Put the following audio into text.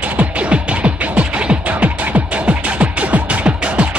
(no speech)